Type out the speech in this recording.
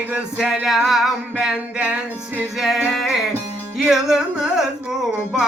Selam benden size, yılınız mübarek.